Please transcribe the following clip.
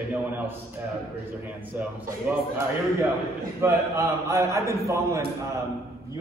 No one else raised their hand, so I was like, well, all right, here we go. But I've been following.